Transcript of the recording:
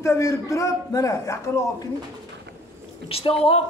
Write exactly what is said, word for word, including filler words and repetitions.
Berib turib, mana yaqinroq olib keling. Ikkita oq.